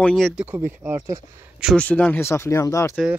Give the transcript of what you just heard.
17 kubik artıq kürsüdən hesablayanda artıq.